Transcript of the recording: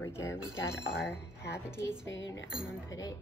Here we go. We got our half a teaspoon. I'm gonna put it